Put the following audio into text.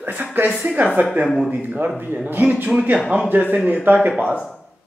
तो ऐसा कैसे कर सकते हैं मोदी जी? कर दिए ना। गिन चुन के हम जैसे नेता के पास।